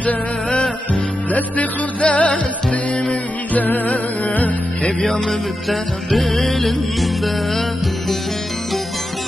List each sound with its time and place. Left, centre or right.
0.0 s music: left
5.7 s music: centre